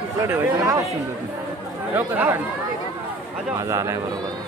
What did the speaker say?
माझा आलाय बरोबर.